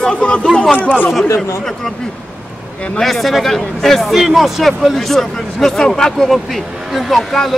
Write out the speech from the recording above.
Tout le monde doit sortir. Les Sénégalais, et si nos chefs religieux ne sont pas corrompus, ils n'ont qu'à.